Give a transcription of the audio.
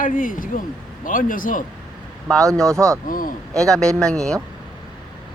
딸이 지금 46. 46. 어. 애가 몇 명이에요?